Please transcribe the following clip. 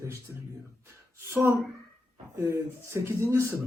Gerçekleştiriliyor. Son 8. sınıf.